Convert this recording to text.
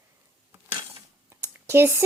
Kesin.